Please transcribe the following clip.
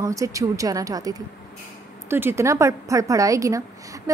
से छूट जाना चाहती थी। तो जितना फड़फड़ाएगी ना, मैं।